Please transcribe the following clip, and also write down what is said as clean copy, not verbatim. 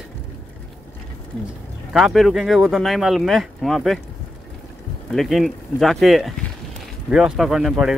कहाँ पे रुकेंगे वो तो नहीं मालूम है वहाँ पे, लेकिन जाके व्यवस्था करने पड़ेगा।